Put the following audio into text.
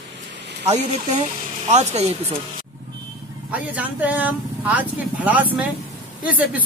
आइए देखते हैं आज का ये एपिसोड। आइए जानते हैं हम आज की भड़ास में इस एपिसोड।